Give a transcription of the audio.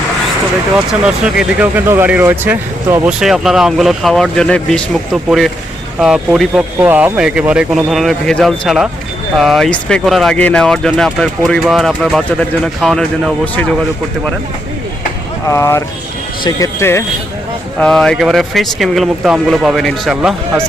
তো দেখতে পাচ্ছেন দর্শক, এদিকেও কিন্তু গাড়ি রয়েছে। তো অবশ্যই আপনারা আমগুলো খাওয়ার জন্য বিষমুক্ত পরিপক্ক আম, একেবারে কোনো ধরনের ভেজাল ছাড়া স্প্রে করার আগে নেওয়ার জন্য আপনার পরিবার, আপনার বাচ্চাদের জন্য খাওয়ানোর জন্য অবশ্যই যোগাযোগ করতে পারেন। আর সেক্ষেত্রে একেবারে ফ্রেশ কেমিক্যাল মুক্ত আমগুলো পাবেন ইনশাল্লাহ।